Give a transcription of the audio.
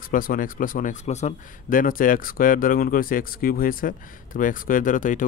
X plus one, x plus one, x plus one, then হচ্ছে x square দ্বারা গুণ করেছে, এক্স cube হয়েছে। তারপর এক্স স্কোয়ার দ্বারা তো এটা।